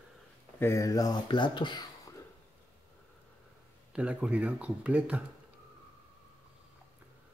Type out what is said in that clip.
El lavaplatos de la cocina completa.